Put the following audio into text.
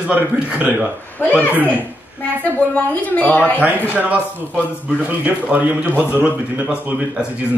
बार repeat करेगा, पर फिर भी मैं ऐसे बोलवाऊंगी जो मेरी। Thank you Shahnawaz for this beautiful gift. और ये मुझे बहुत जरूरत भी थी, मेरे पास कोई भी ऐसी चीज।